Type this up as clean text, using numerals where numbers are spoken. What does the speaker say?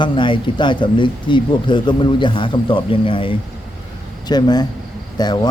ข้างในจิตใต้สำนึกที่พวกเธอก็ไม่รู้จะหาคำตอบยังไง ใช่ไหมแต่ว่า